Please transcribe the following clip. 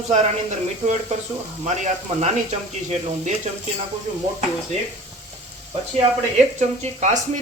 અનુસાર આની અંદર મીઠું એડ કરશું. મારી હાથમાં નાની ચમચી છે એટલે હું 2 ચમચી નાખું છું, મોટી હોય તો એક. પછી આપણે 1 ચમચી કાશ્મીરી.